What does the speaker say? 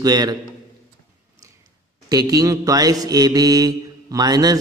Square. Taking twice AB minus.